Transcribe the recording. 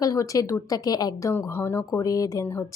হচ্ছে দুধটাকে একদম ঘন করে দেন হচ্ছে।